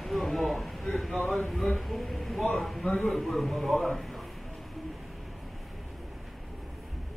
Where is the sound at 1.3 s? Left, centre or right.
Centre.